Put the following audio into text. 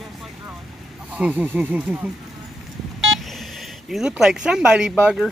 You look like somebody, bugger.